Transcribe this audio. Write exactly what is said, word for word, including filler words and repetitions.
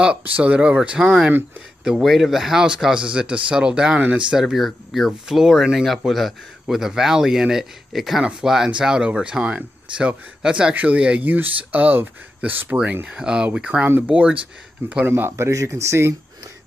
Up so that over time the weight of the house causes it to settle down, and instead of your, your floor ending up with a with a valley in it, it kind of flattens out over time. So that's actually a use of the spring. Uh, we crown the boards and put them up. But as you can see,